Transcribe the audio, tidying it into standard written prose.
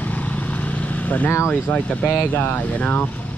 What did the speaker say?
But now he's like the bad guy, you know?